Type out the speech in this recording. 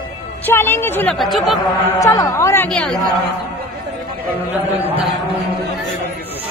चलेंगे झूला पर, चुप, चलो और आगे आओ इधर।